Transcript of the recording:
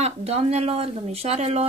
Doamnelor, domnișoarelor.